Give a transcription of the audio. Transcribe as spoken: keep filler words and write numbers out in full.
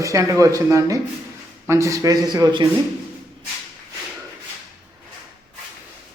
ఎఫిషియెంట్గా వచ్చిందండి, మంచి స్పేసెస్గా వచ్చింది.